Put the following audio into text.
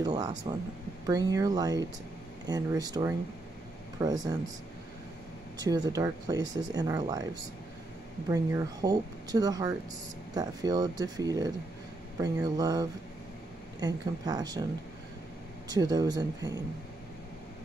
The last one. Bring your light and restoring presence to the dark places in our lives. Bring your hope to the hearts that feel defeated. Bring your love and compassion to those in pain.